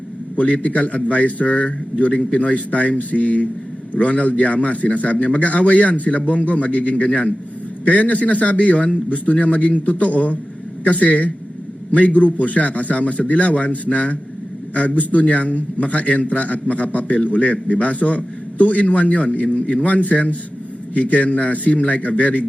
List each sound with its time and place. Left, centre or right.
0.3 s a man's voice: left